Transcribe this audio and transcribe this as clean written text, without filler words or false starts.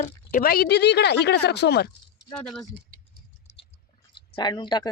ए बाई दीदी, इकडं इकडं सरक समोर. जाऊ दे बस. काढून टाक.